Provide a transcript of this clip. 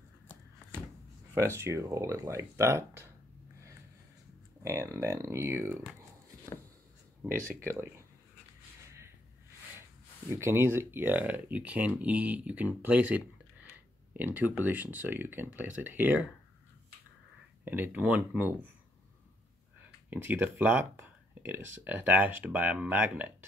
First you hold it like that, and then you basically you can place it in two positions. So you can place it here and it won't move. You can see the flap, it is attached by a magnet.